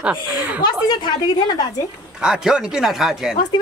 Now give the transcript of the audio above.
अस्ति चाहिँ थाहा थियो कि थिएन बाजे? थाहा थियो नि, किन थाहा थिएन? अस्ति।